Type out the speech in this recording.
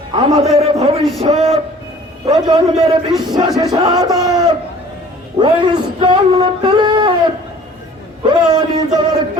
আমাদের ভবিষ্যৎ প্রজন্মের বিশ্বাসে শাহাদাত। We strongly believe Quran is our.